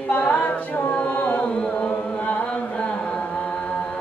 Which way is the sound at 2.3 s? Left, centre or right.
Centre.